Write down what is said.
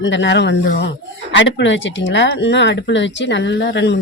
இந்த நேரம் வந்துடும். அடுப்பில் வச்சிட்டிங்களா இன்னும் அடுப்பில் வச்சு நல்லா 2-3.